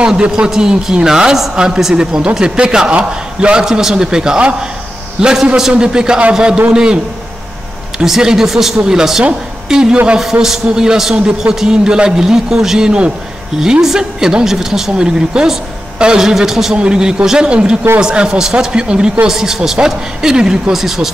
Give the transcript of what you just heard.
Des protéines kinases, AMPC dépendantes, les PKA, il y aura activation des PKA. L'activation des PKA va donner une série de phosphorylations. Il y aura phosphorylation des protéines de la glycogénolyse, et donc je vais transformer le glucose, je vais transformer le glycogène en glucose 1-phosphate, puis en glucose 6-phosphate, et le glucose 6-phosphate.